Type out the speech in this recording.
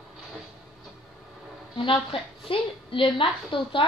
On a, tu sais, le max d'hauteur.